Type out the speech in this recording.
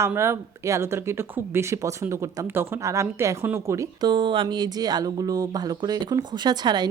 আমরা এই আলু তরকারিটা খুব বেশি পছন্দ করতাম তখন, আর আমি তো এখনও করি। তো আমি এই যে আলুগুলো ভালো করে এখন খোসা ছাড়াই।